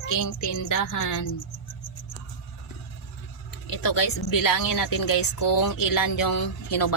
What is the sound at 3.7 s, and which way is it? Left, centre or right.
Speech, left.